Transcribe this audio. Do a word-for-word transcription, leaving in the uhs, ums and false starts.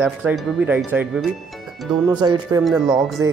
Left side पे भी, right side पे भी, दोनों साइड पे हमने लॉक्स देख।